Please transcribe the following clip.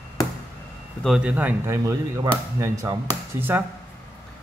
Chúng tôi tiến hành thay mới cho các bạn nhanh chóng, chính xác.